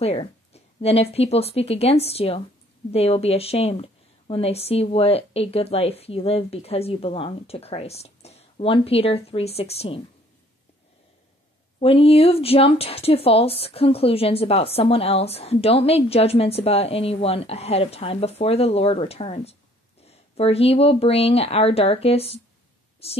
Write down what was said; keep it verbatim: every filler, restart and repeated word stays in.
Clear. Then if people speak against you, they will be ashamed when they see what a good life you live because you belong to Christ. First Peter three sixteen. When you've jumped to false conclusions about someone else, don't make judgments about anyone ahead of time before the Lord returns. For he will bring our darkest